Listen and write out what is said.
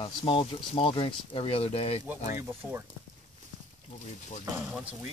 Small drinks every other day. What were you before? What were you before? Once a week?